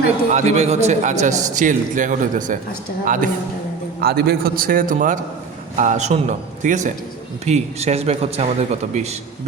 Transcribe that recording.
আদিবেগ হচ্ছে, আচ্ছা চিল, রেকর্ড হইতেছে। আদিবেগ হচ্ছে তোমার 0, ঠিক আছে? ভি শেষ বেগ হচ্ছে আমাদের কত? 20।